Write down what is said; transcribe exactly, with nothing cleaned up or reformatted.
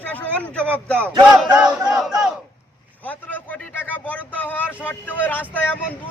প্রশাসন জবাব দাও। সতেরো কোটি টাকা বরাদ্দ হওয়ার সত্ত্বেও রাস্তায় এমন।